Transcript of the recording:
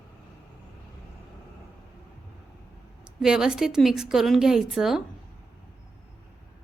व्यवस्थित मिक्स करून घ्यायचं.